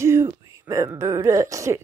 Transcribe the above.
Do remember that.